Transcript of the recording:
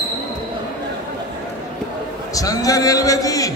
Sanjay railway ji.